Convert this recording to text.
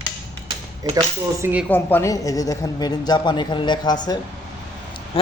এটা তো সিঙ্গি কোম্পানি, এই যে দেখেন মেড ইন জাপান এখানে লেখা আছে।